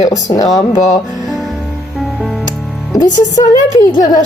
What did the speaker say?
Usunęłam, bo wiecie co, lepiej dla